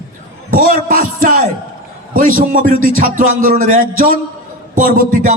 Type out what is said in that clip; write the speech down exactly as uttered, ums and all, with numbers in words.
ভোর পাঁচটায় বৈষম্য বিরোধী ছাত্র আন্দোলনের একজন, পরবর্তীতে।